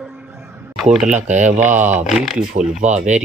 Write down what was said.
Good luck है, वाह beautiful, वाह वेरी।